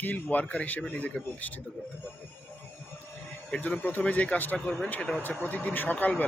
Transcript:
Skill worker হিসেবে নিজেকে প্রতিষ্ঠিত করতে পারবেন। এর জন্য প্রথমে যে কাজটা করবেন সেটা হচ্ছে প্রতিদিন সকালবেলা।